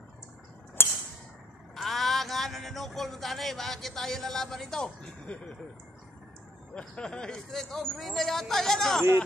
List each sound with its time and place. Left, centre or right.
1.8 s speech: centre
5.0 s speech: centre
6.7 s speech: centre